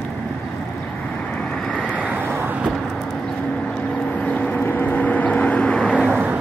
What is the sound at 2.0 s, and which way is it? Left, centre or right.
Vehicle, right.